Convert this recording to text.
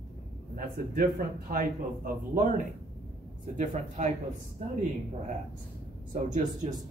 And that's a different type of learning. It's a different type of studying, perhaps. So just